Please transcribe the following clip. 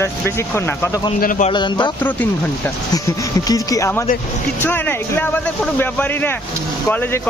বেশিক্ষণ না, কতক্ষণ যেন পড়ালো জানতো? মাত্র 3 ঘন্টা। কি কি আমাদের কিচ্ছু হয় না, এগুলো আমাদের কোনো ব্যাপারই না। কলেজে।